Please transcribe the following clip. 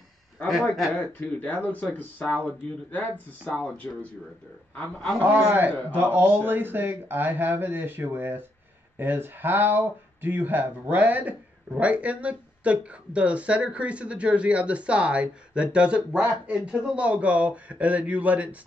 I like that too. That looks like a solid unit. That's a solid jersey right there. I'm a fan All right. The of Senators. only thing I have an issue with is how do you have red right in the center crease of the jersey on the side that doesn't wrap into the logo, and then you let it